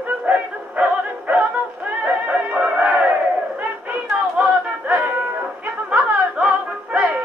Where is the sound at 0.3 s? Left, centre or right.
Right.